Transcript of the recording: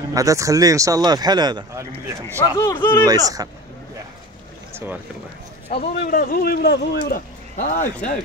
هذا تخليه ان شاء الله بحال هذا. مليح ان شاء الله. الله يسخر. تبارك الله. ضوري ولا ضوري ولا ضوري ولا. هاي.